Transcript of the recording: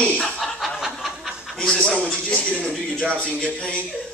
He said, son, would you just get in and do your job so you can get paid?